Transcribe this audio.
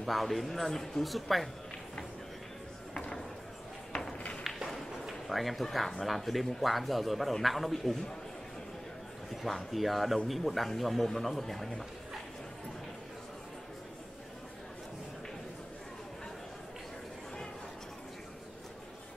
Vào đến những cú sút pen. Và anh em thông cảm mà làm từ đêm hôm qua đến giờ rồi bắt đầu não nó bị úng. Thỉnh thoảng thì đầu nghĩ một đằng nhưng mà mồm nó nói một nẻo anh em ạ.